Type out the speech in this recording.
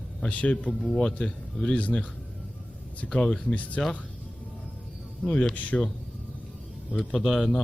А ще й побувати в різних цікавих місцях. Ну, якщо випадає.